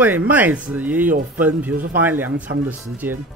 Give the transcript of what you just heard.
为麦子也有分，比如说放在粮仓的时间。